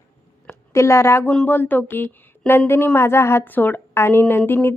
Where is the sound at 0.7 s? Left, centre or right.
Left.